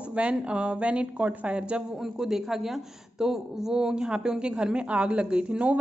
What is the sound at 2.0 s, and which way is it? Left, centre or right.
A woman's voice, centre.